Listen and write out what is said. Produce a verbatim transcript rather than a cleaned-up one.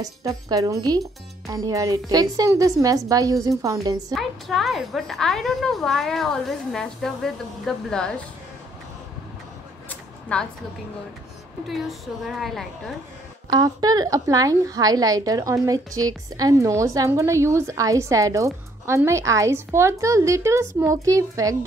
Up करूँगी and here it is. Fixing this mess by using foundation. I tried, but I don't know why I always messed up with the blush. Now it's looking good. To use sugar highlighter. After applying highlighter on my cheeks and nose, I'm gonna use eyeshadow on my eyes for the little smoky effect.